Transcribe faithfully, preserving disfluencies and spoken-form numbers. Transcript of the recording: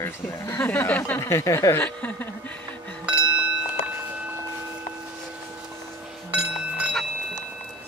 In there. No.